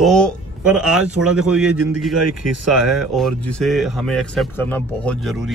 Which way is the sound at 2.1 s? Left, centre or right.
Right.